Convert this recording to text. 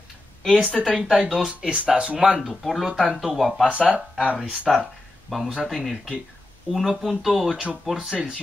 Este 32 está sumando, por lo tanto va a pasar a restar. Vamos a tener que 1.8 por Celsius.